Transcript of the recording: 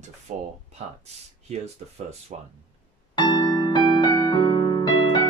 Into four parts. Here's the first one.